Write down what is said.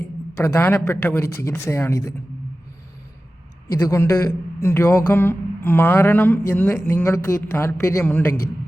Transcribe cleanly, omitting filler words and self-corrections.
പ്രധാനപ്പെട്ട ഒരു ചികിത്സയാണിത്. ഇതുകൊണ്ട് രോഗം മാറണം എന്ന് നിങ്ങൾക്ക് താല്പര്യമുണ്ടെങ്കിൽ.